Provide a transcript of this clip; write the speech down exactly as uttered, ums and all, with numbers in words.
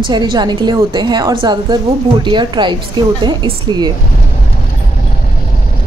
शहरी जाने के लिए होते हैं और ज़्यादातर वो भोटिया ट्राइब्स के होते हैं इसलिए।